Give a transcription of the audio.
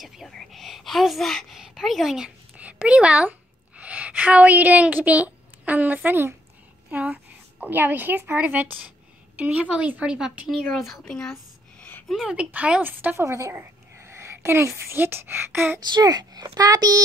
To be over. How's the party going? Pretty well. How are you doing keeping with Sunny? Well, yeah, but here's part of it. And we have all these Party Popteenie girls helping us. And they have a big pile of stuff over there. Can I see it? Sure. Poppy!